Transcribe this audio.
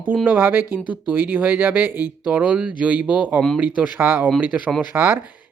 সম্পূর্ণভাবে কিন্তু তৈরি হয়ে যাবে এই তরল জৈব অমৃতসম সার।